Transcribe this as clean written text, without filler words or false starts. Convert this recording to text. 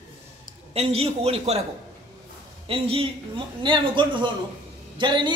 En jii ko woni Corée ko, en jii nema gonɗo toon o jarani.